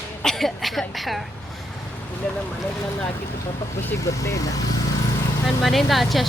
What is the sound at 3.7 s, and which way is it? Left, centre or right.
Speech, left.